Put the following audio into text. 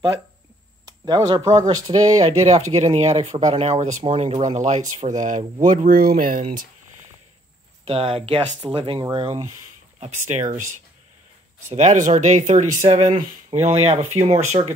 But that was our progress today. I did have to get in the attic for about an hour this morning to run the lights for the wood room and the guest living room upstairs. So that is our day 37. We only have a few more circuits.